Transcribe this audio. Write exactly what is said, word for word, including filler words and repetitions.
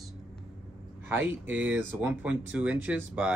Height is one point two inches by